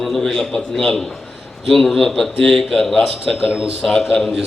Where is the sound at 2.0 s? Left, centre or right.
Centre.